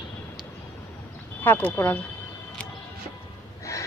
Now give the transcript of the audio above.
থাকুক ওরা।